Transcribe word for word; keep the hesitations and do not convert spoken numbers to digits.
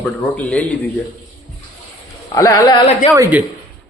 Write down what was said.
આપણે રોટલી લઈ લીધી છે. હાલે હાલે હાલે, ક્યાં વહી ગઈ?